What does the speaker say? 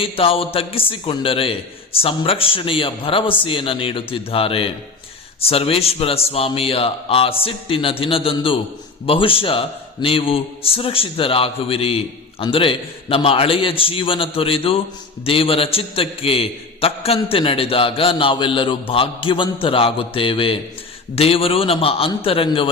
ತಾವು ತಗ್ಗಿಸಿಕೊಂಡರೆ ಸಂರಕ್ಷಣೆಯ ಭರವಸೆಯನ್ನು ನೀಡುತ್ತಿದ್ದಾರೆ. ಸರ್ವೇಶ್ವರ ಸ್ವಾಮಿಯ ಆ ಸಿಟ್ಟಿನ ದಿನದಂದು ಬಹುಶಃ ನೀವು ಸುರಕ್ಷಿತರಾಗುವಿರಿ. ಅಂದರೆ ನಮ್ಮ ಹಳೆಯ ಜೀವನ ತೊರೆದು ದೇವರ ಚಿತ್ತಕ್ಕೆ ತಕ್ಕಂತೆ ನಡೆದಾಗ ನಾವೆಲ್ಲರೂ ಭಾಗ್ಯವಂತರಾಗುತ್ತೇವೆ. ದೇವರು ನಮ್ಮ ಅಂತರಂಗವನ್ನು.